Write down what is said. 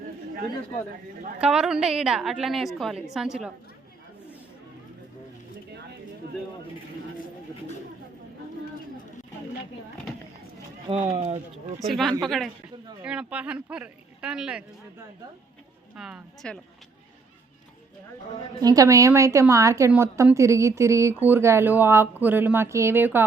Cover ఉండే ఈడ అట్లనే వేసుకోవాలి సంచిలో. సిల్వాన్ పకడే ఇక్కడ పహన్ పర్ టన్లే. చలో. ఇంకా మేమైతే మార్కెట్ మొత్తం తిరిగి తిరిగి కూరగాయలు, ఆకుకూరలు మాకు ఏవేవి.